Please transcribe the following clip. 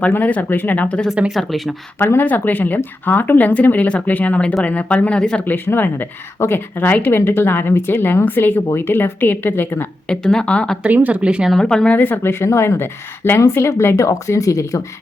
Pulmonary circulation, രണ്ടാമത്തത് systemic സർക്കുലേഷനും. Pulmonary സർക്കുലേഷനിൽ ഹാർട്ടും ലങ്സിനും ഇടയിലെ സർക്കുലേഷനാണ് നമ്മൾ എന്ത് പറയുന്നത്? പൾമണറി സർക്കുലേഷൻ എന്ന് പറയുന്നത്. ഓക്കെ, റൈറ്റ് വെൻട്രിക്കിൽ നിന്ന് ആരംഭിച്ച് ലങ്സിലേക്ക് പോയിട്ട് ലെഫ്റ്റ് ഏട്രിയത്തിലേക്ക് എത്തുന്ന ആ അത്രയും സർക്കുലേഷനാണ് നമ്മൾ പൾമണറി സർക്കുലേഷൻ എന്ന് പറയുന്നത്. ലങ്സിൽ ബ്ലഡ് ഓക്സിജൻ സ്വീകരിക്കും.